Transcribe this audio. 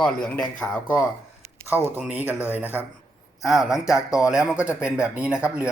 เหลืองแดงขาวก็เข้าตรงนี้กันเลยนะครับ หลังจากต่อแล้วมันก็จะเป็นแบบนี้นะครับเหลือง